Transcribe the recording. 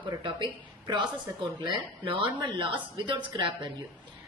ஒரு topic process அக்கௌண்ட்ல normal loss without scrap value.